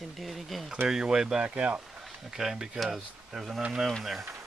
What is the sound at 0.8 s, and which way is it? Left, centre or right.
Speech, centre.